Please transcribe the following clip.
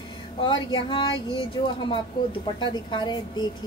और यहाँ ये जो हम आपको दुपट्टा दिखा रहे हैं, देख।